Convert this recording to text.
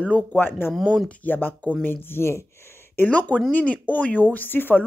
Lokwa na monde ya bacomédien. Eloko nini oyo Sifa?